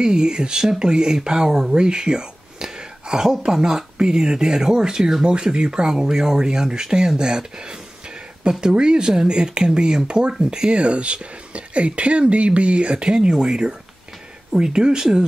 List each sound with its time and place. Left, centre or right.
0.0 s speech: centre
10.8 s speech: right